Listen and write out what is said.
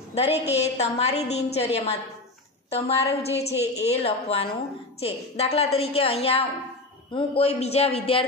દરેકે તમારી દિનચર્યામાં તમારું જે છે એ લખવાનું છે. દાખલા તરીકે અહીંયા હું કોઈ બીજા વિદ્યાર્થી.